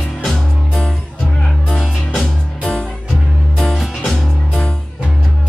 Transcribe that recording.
(no speech)